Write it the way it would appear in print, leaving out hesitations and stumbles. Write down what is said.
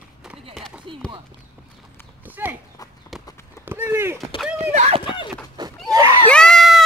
Look at that teamwork. Safe. Louis! Louis! Yeah!